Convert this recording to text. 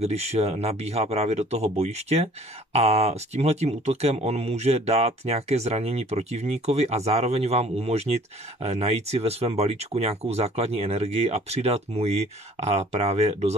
Když nabíhá právě do toho bojiště, a s tímhletím útokem on může dát nějaké zranění protivníkovi a zároveň vám umožnit najít si ve svém balíčku nějakou základní energii a přidat mu ji a právě do.